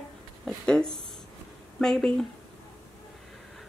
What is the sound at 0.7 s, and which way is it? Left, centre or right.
Speech, centre.